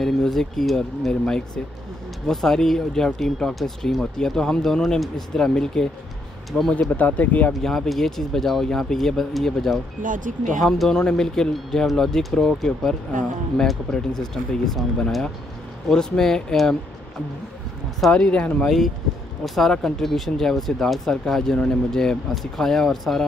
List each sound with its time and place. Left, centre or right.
0.0 s speech: centre
2.2 s speech: centre
6.7 s speech: left
7.6 s speech: centre
18.1 s speech: left
19.4 s speech: centre